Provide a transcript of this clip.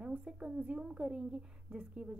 उसे कंज्यूम करेंगी, जिसकी वजह।